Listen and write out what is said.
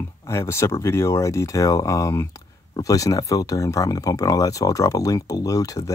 I have a separate video where I detail replacing that filter and priming the pump and all that, so I'll drop a link below to that.